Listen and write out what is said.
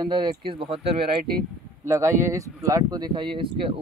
अंदर 2172 वेराइटी लगाई है। इस प्लाट को दिखाइए, इसके।